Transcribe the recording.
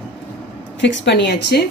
Fix பண்ணியாச்சு.